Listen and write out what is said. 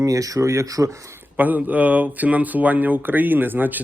Що якщо фінансування України, значить.